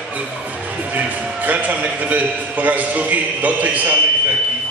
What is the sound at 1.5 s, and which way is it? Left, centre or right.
A man's voice, right.